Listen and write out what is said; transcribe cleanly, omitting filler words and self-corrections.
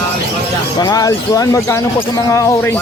Mga Alswan, magkano po sa mga orange?